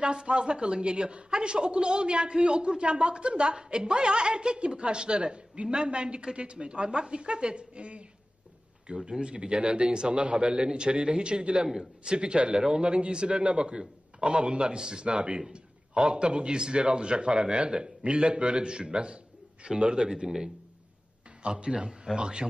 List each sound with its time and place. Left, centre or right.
0.0 s a woman's voice: right
15.1 s a woman's voice: right
20.0 s speech: right
21.4 s a man's voice: right
21.7 s speech: right